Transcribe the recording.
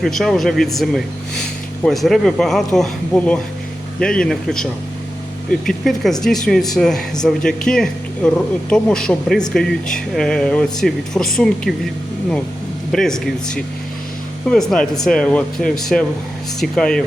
Включав вже від зими. Ось риби багато було, я її не включав. Підпитка здійснюється завдяки тому, що бризгають оці від форсунків, ну, бризги ці. Ну, ви знаєте, це от все стікає.